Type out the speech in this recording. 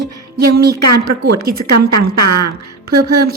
ยังมีการประกวดกิจกรรมต่างๆ เพื่อเพิ่ม